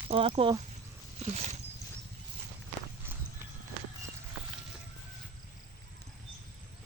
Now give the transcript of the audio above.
Oh, ako. Oh.